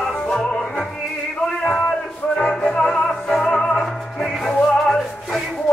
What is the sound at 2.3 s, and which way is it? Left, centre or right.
Music, centre.